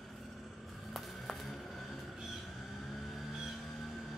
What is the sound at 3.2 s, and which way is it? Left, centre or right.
Vehicle, centre.